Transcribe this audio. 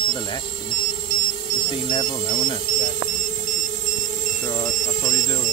To the left, and it's staying level now, isn't it? Yeah. So that's all you do.